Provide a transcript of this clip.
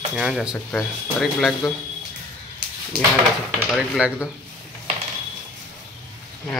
यहाँ जा सकता है। और एक ब्लैक दो, यहाँ जा सकता है। और एक ब्लैक दो, यहाँ।